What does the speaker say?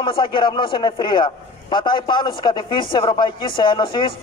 Σαν κεραυνός εν αιθρία. Πατάει πάνω στις κατευθύνσεις της Ευρωπαϊκής Ένωσης.